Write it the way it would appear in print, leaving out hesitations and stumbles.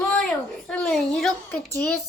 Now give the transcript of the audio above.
머리 없으면 이렇게 뒤에.